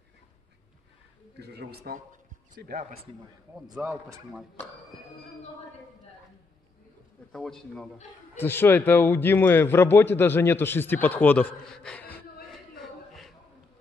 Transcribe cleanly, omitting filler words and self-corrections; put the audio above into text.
Ты же уже устал? Себя поснимай. Вон зал поснимай. Это очень много. Ты что, это у Димы в работе даже нету 6 подходов.